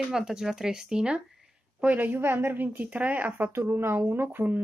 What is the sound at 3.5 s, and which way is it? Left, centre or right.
Speech, right.